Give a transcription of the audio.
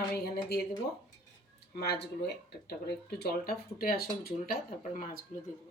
আমি এখানে দিয়ে দেবো মাছগুলো একটা একটা করে, একটু জলটা ফুটে আসুক ঝোলটা, তারপরে মাছগুলো দিয়ে দেবো।